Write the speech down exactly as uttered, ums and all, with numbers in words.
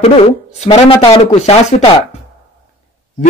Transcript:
స్మరణ తాలూకు శాశ్వత.